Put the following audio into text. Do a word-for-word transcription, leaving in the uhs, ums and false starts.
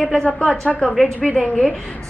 Plus आपको अच्छा coverage भी देंगे।